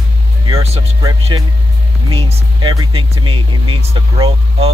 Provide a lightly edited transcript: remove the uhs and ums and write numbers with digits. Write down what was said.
Your subscription means everything to me. It means the growth of